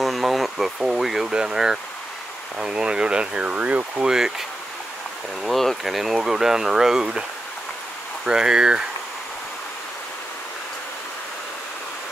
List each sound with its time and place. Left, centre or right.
0.0 s speech: centre; by 4.1 s right
4.1 s speech: centre
5.4 s speech: centre
8.3 s speech: centre